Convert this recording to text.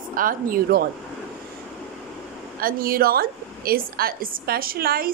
A neuron. A neuron is a specialized